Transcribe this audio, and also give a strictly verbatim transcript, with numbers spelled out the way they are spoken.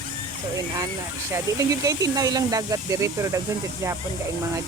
So inana siya. Di lang gyud kay tinaw ilang dagat diri, pero daghan jud gyapon kaing mga.